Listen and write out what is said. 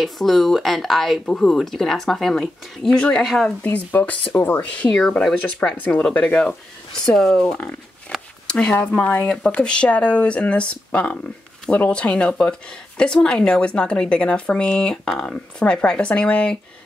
Flew and I boohooed. You can ask my family. Usually I have these books over here, but I was just practicing a little bit ago. So I have my Book of Shadows in this little tiny notebook. This one I know is not going to be big enough for me, for my practice anyway.